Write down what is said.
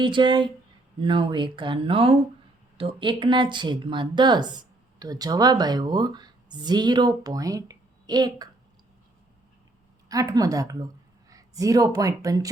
જાય, 9 એકા 9, તો 1ના છેદમાં 10, તો જવાબ આવ્યો 0.1. આઠમો દાખલો, 0.